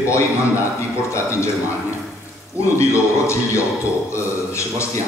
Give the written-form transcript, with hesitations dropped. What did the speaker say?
Poi mandati, portati in Germania. Uno di loro, Gigliotto Sebastiano,